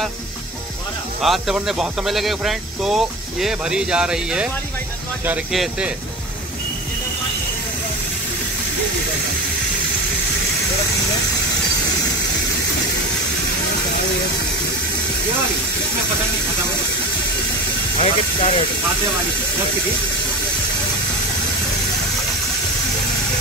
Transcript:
हाथ से भरने बहुत समय लगेगा फ्रेंड्स, तो ये भरी जा रही है चरखे से। ये वाली इसमें पता नहीं खत्म हो। क्या रेट? वाली 10 की थी।